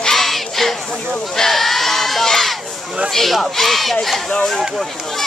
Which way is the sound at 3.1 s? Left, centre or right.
Centre.